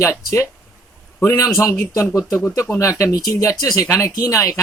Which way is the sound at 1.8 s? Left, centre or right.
Left.